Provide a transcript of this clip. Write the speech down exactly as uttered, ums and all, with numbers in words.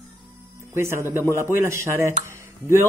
Questa la dobbiamo la poi lasciare due